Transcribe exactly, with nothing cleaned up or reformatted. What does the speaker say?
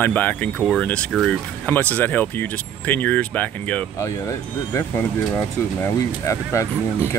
Linebacking core in this group. How much does that help you just pin your ears back and go? Oh, yeah, they, they're fun to be around too, man. We, after practice, me and